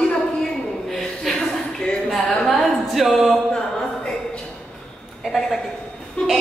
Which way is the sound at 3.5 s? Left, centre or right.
Centre.